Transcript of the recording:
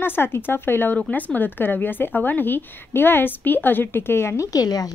साथीचा फैलाव रोखण्यास मदत करावी, असे आवाहनही DYSP Ajit टिके यांनी केले आहे.